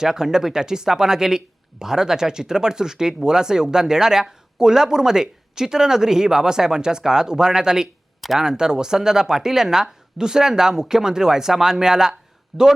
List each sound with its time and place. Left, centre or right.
0.0 s speech: centre
12.5 s speech: centre